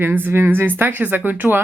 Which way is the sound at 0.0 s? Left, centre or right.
Right.